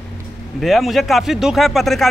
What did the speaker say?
भैया मुझे काफ़ी दुख है पत्रकार।